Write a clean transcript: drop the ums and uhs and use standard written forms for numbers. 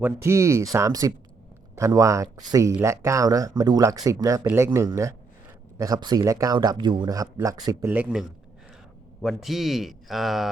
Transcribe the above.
วันที่ 30ธันวา4และ 9 นะ มาดูหลัก 10 นะ เป็นเลข 1 นะครับ 4 และ 9 ดับอยู่นะครับ หลัก 10 เป็นเลข 1 วันที่